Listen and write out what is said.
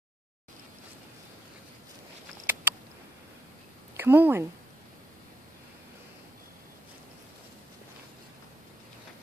Come on.